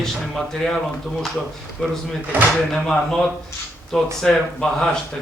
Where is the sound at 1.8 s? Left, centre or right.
Centre.